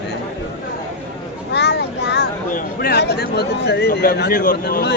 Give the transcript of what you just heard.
ఇప్పుడే ఆడుతుంది మొదటిసారి.